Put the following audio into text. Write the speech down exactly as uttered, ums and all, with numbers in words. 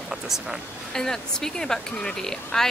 About this event. And uh, speaking about community, I